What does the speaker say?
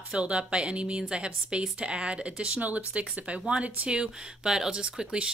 Filled up by any means. I have space to add additional lipsticks if I wanted to, but I'll just quickly